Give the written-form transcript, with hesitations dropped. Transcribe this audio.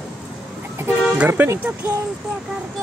घर पे नहीं तो खेलते।